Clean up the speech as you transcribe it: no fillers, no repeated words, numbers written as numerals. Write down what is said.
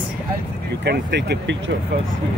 You can take a picture of us here.